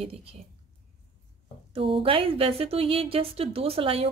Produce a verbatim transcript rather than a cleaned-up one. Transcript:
ये देखिए, तो गाइज वैसे तो ये जस्ट दो सिलाइयों।